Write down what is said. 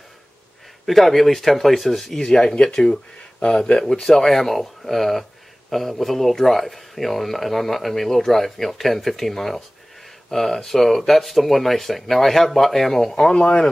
There's got to be at least 10 places easy I can get to that would sell ammo with a little drive, you know, and I'm not, I mean, a little drive, you know, 10, 15 miles. So that's the one nice thing. Now, I have bought ammo online, and